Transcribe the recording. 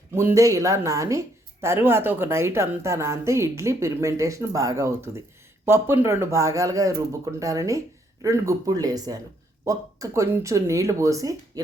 ముందే ఇలా నాని తరువాత ఒక నైట్ అంతా నానితే ఇడ్లీ ఫెర్మెంటేషన్ బాగా అవుతుంది. పప్పును 2 భాగాలుగా రుబ్బుకుంటానని 2 గుప్పుళ్ళు వేసాను. ఒక్క కొంచెం నీళ్లు పోసి.